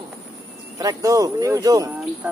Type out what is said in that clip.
Trek tuh di ujung.